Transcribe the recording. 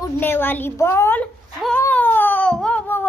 उड़ने वाली बॉल, वो।